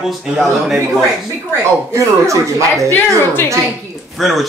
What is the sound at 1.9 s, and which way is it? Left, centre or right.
Speech, right.